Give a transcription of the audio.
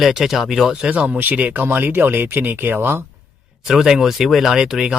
လက်ချက်ချပြီးတော့ဆွဲဆောင်မှုရှိတဲ့ကောင်မလေးတယောက်လေးဖြစ်နေခဲ့တာပါ။စတိုးဆိုင်ကိုဈေးဝယ်လာတဲ့သူတွေက